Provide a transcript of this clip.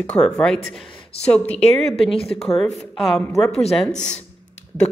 The curve, right? So the area beneath the curve represents the